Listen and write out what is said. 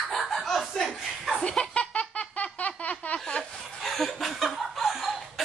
Oh, sick!